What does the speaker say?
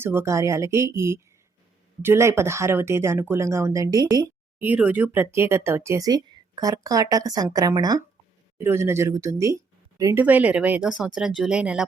శుభకార్యాలకి ఈ జూలై 16వ తేదీ అనుకూలంగా ఉందండి. ఈరోజు ప్రత్యేకత వచ్చేసి కర్కాటక సంక్రమణ ఈ రోజున జరుగుతుంది. 2025 సంవత్సరం జూలై నెల.